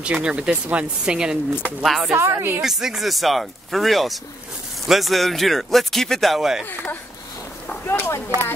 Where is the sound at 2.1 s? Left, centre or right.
Right.